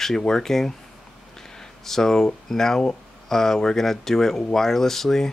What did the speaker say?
Actually working. So now we're gonna do it wirelessly.